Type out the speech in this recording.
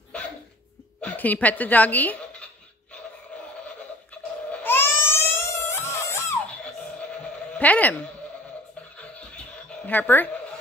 Can you pet the doggy? Pet him. Harper.